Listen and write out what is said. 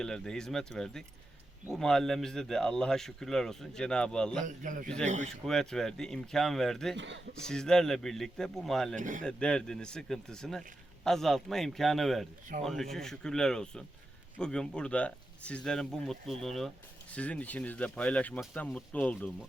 Hizmet verdik. Bu mahallemizde de Allah'a şükürler olsun. Cenab-ı Allah bize güç kuvvet verdi, imkan verdi. Sizlerle birlikte bu mahallenin de derdini, sıkıntısını azaltma imkanı verdi. Onun için şükürler olsun. Bugün burada sizlerin bu mutluluğunu sizin içinizde paylaşmaktan mutlu olduğumu,